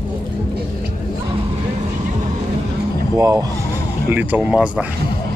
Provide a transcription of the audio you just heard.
Вау, Little Mazda.